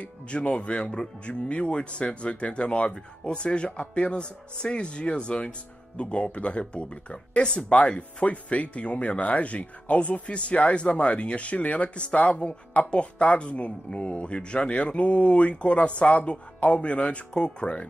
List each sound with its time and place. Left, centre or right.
0.0 s speech: left